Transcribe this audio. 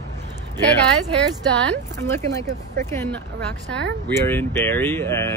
Okay guys, hair's done. I'm looking like a freaking rock star. We are in Barrie and